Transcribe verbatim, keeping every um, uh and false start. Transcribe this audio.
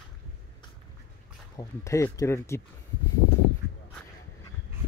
พรเทพเจริญกิจ